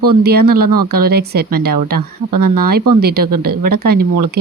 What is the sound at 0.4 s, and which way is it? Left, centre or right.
Speech, right.